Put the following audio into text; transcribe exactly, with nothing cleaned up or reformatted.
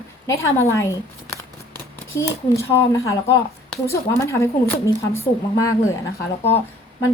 ได้ทำอะไร ที่คุณชอบนะคะ แล้วก็รู้สึกว่ามันทำให้คุณรู้สึกมีความสุขมากๆเลยอะนะคะ แล้วก็มัน